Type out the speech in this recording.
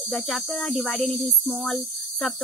The chapters are divided into small sub.